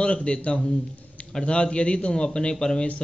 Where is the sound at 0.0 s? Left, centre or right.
Left.